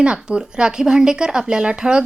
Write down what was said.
नागपूर. राखी भांडेकर आपल्याला ठळक.